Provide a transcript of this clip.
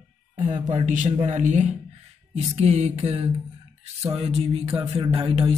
Partition बना लिए। इसके एक 100 GB का, फिर 250-250।